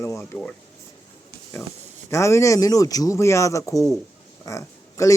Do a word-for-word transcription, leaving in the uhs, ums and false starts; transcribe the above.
လုံးကပြောတယ်နော်ဒါပေမဲ့မင်းတို့ဂျူးဘုရားသခိုးဟမ်ကလ